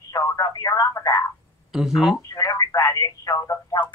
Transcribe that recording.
Showed up. He alumni. Mm-hmm. Coach and everybody, they showed up and helped.